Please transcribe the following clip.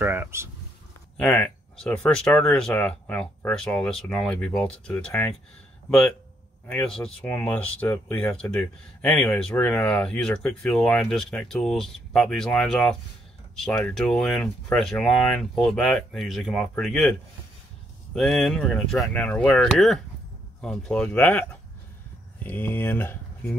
Straps. Alright, so first starter is, well, first of all, this would normally be bolted to the tank, but I guess that's one less step we have to do. Anyways, we're gonna use our quick fuel line disconnect tools, pop these lines off, slide your tool in, press your line, pull it back. They usually come off pretty good. Then we're gonna track down our wire here, unplug that, and